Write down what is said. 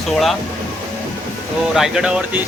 सोहळा तो रायगडावरती.